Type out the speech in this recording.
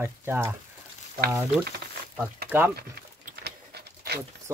ຈາ ປາດຸດ ປາກຳ.